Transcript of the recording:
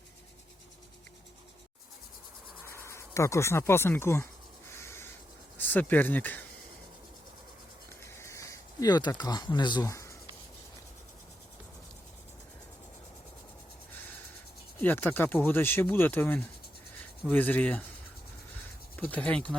Також на пасинку соперник. І отака внизу. Як така погода ще буде, то він визріє. Потихеньку.